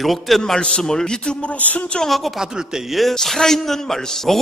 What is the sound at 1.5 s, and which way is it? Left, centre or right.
Speech, left.